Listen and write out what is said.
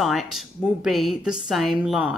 Light will be the same light.